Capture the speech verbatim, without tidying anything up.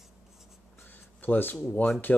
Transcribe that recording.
plus one kilogram.